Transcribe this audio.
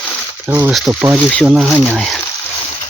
В листопаді все наганяє.